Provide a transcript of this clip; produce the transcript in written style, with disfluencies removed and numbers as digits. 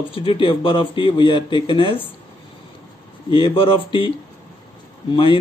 Substitute f bar of t, we are taken as a bar of t minus.